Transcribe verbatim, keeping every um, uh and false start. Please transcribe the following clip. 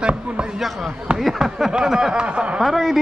Time ko naiyak ah. Parang hindi.